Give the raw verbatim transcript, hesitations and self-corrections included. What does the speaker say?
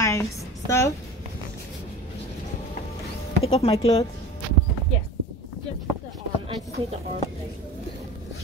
My stuff. Take off my clothes. Yes. Just the arm. I just need the arm.